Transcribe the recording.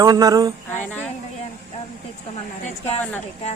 ఏమంటున్నారు? ఆయన తెచ్చుకోమన్నారు.